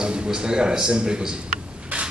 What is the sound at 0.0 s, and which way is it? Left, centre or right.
A man's voice, right.